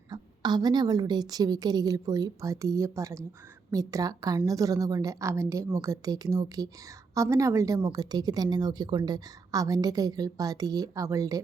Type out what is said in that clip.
അവൻ അവളുടെ ചെവിക്കരികിൽ പോയി പതിയെ പറഞ്ഞു. മിത്ര കണ്ണു തുറന്നുകൊണ്ട് അവന്റെ മുഖത്തേക്ക് നോക്കി. അവൻ അവളുടെ മുഖത്തേക്ക് തന്നെ നോക്കിക്കൊണ്ട് അവന്റെ കൈകൾ പതിയെ അവളുടെ.